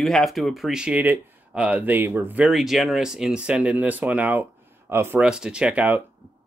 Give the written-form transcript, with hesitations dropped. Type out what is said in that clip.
You have to appreciate it. They were very generous in sending this one out for us to check out.